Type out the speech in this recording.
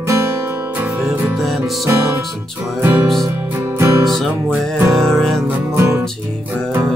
Filled with endless songs and twerps. Somewhere in the multiverse.